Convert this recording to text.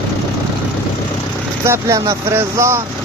Вцеплена фреза.